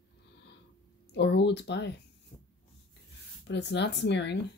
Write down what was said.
Or who it's by. But it's not smearing.